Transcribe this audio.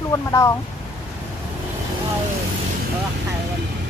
ខ្លួនម្ដង? អឺខែ។